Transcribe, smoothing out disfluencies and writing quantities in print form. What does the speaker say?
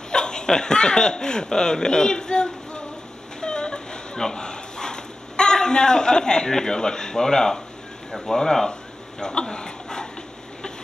Oh no. Go. No, okay. Here you go. Look, blow it out. Here, blow it out. Go.